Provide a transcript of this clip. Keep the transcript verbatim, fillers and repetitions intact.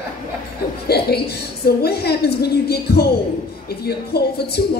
Okay, so what happens when you get cold? If you're cold for too long,